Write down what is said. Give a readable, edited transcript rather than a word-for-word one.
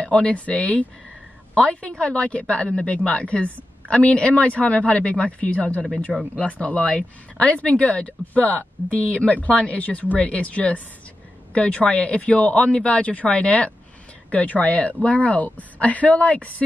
Honestly, I think I like it better than the Big Mac because, I mean, in my time I've had a Big Mac a few times when I've been drunk, let's not lie. And it's been good, but the McPlant is just really, it's just, go try it. If you're on the verge of trying it, go try it. Where else? I feel like